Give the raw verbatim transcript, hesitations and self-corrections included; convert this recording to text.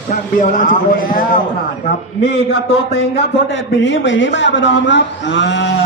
ช่างเบียวราชบุรีโพขาดครับ นี่ครับตัวเต็งครับสมเด็จหมีหมีแม่ประนอมครับ อ่า